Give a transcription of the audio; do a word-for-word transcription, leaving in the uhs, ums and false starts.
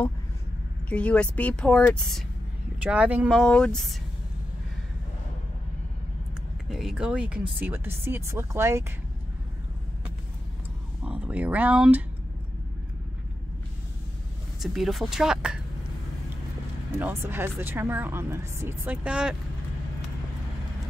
Your U S B ports, your driving modes. There you go. You can see what the seats look like all the way around. It's a beautiful truck. It also has the Tremor on the seats like that.